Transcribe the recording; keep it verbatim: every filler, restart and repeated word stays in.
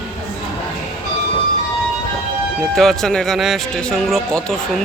দেখতে পাচ্ছেন এখানে স্টেশনগুলো কত সুন্দর।